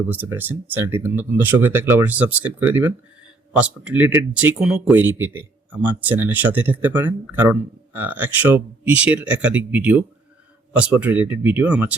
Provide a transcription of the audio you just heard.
বুঝতে পেরেছেন। চ্যানেলটিতে নতুন দর্শক হয়ে থাকলে অবশ্যই সাবস্ক্রাইব করে দিবেন। পাসপোর্ট রিলেটেড যে কোনো কোয়েরি পেতে আমার চ্যানেলের সাথে থাকতে পারেন, কারণ 120-এর একাধিক video, passport related video আমার।